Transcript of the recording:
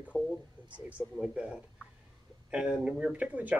Cold. It's like something like that. And we were particularly challenged.